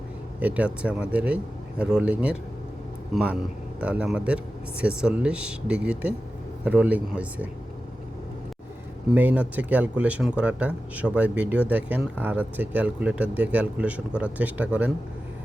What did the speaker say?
এটা হচ্ছে আমাদের এই রোলিংয়ের মান। তাহলে আমাদের 46 ডিগ্রিতে রোলিং হয়েছে। মেইন হচ্ছে ক্যালকুলেশন করাটা। সবাই ভিডিও দেখেন আর হচ্ছে ক্যালকুলেটর দিয়ে ক্যালকুলেশন করার চেষ্টা করেন।